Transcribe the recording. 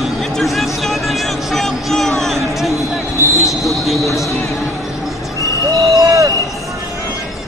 Get your hips under you, come forward. 2. Please support the awards team. 4.